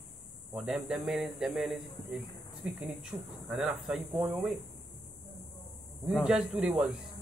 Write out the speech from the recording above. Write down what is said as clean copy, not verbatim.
But them men is speaking the truth, and then after you go on your way. We just do they was.